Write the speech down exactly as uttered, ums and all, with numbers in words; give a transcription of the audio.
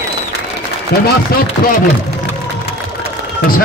They must stop problem.